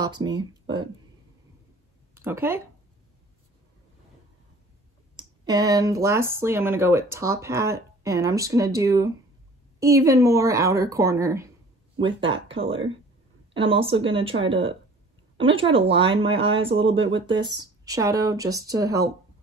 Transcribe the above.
Stops me, but okay. And lastly, I'm gonna go with Tophat, and I'm just gonna do even more outer corner with that color. And I'm also gonna try to line my eyes a little bit with this shadow just to help.